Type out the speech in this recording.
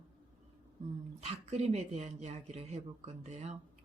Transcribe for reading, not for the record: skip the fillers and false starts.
닭그림에 대한 이야기를 해볼 건데요.